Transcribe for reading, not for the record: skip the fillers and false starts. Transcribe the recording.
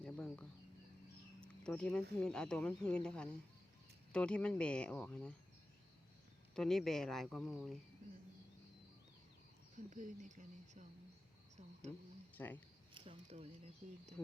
เดี๋ยวเบิ่งก่อน ตัวที่มันพื้น เอาตัวมันพื้นนะคะนี่ ตัวที่มันแบออกนะ ตัวนี้แบหลายกว่าหมู่นี่ พื้นๆ นี่ก็นี่สองตัว ใส่ สองตัวนี่แหละพื้น